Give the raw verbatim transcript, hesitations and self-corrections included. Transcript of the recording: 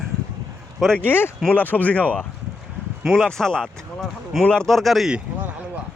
ওরে কি মূলার সবজি খাওয়া, মূলার সালাদ, মূলার তরকারি।